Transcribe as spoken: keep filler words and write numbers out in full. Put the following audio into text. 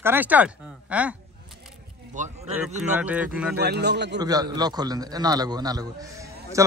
करें स्टार्ट हैं? एक मिनट एक मिनट एक मिनट रुक जा, लॉक खोल लेने, ना लगो ना लगो। चलो।